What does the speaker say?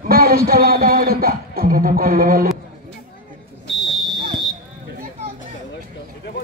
ಬಲಿಷ್ಠವಾದ ಹೊಡೆತ ತೆಗೆದುಕೊಳ್ಳುವಲ್ಲಿ.